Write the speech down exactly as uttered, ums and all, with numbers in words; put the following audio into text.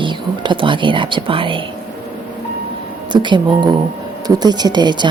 ကိုထွက်သွားခဲ့တာဖြစ်ပါတယ်။သူခင်ပွန်းကိုသူသိချစ်တဲ့အကြောင်း။